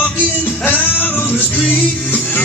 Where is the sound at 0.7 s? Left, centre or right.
Left.